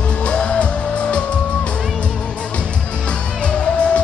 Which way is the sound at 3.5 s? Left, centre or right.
Left.